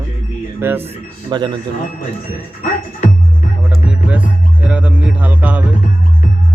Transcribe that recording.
ব্যাস বাজানোর জন্য। আবার মিড ব্যাস, এর একদম মিড হালকা হবে।